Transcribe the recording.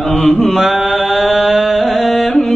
ម៉ែ។